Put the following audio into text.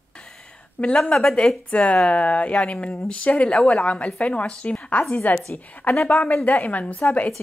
من لما بدأت، يعني من الشهر الأول عام 2020. عزيزاتي، أنا بعمل دائما مسابقة.